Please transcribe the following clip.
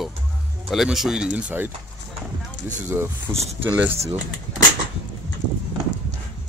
But let me show you the inside. This is a full stainless steel.